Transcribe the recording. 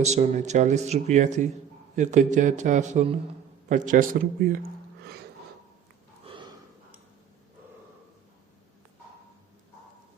240 રૂપિયાથી 1450 રૂપિયા.